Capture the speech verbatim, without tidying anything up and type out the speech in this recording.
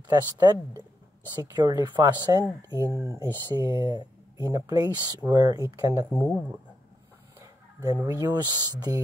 Tested, securely fastened in a, in a place where it cannot move. Then we use the